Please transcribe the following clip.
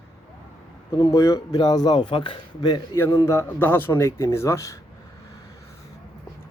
Bunun boyu biraz daha ufak ve yanında daha sonra ektiğimiz var.